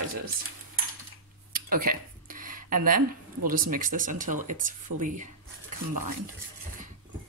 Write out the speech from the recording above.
Okay, and then we'll just mix this until it's fully combined.